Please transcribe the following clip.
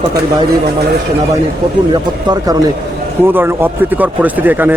রক্ষাকারী বাহিনী এবং বাংলাদেশ সেনাবাহিনীর কঠোর নিরাপত্তার কারণে কোনো ধরনের অপ্রীতিকর পরিস্থিতি এখানে।